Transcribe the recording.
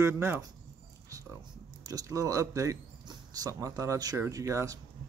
Good now. So just a little update, something I thought I'd share with you guys.